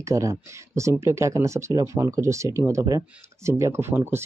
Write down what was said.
कर रहा है। तो सिंपली क्या करना, सबसे पहले फ़ोन का जो सेटिंग होता है फ्रेंड, सिंपली आपको फ़ोन को।